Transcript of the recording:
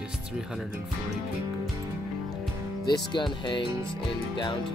Is 340 people. This gun hangs in downtown.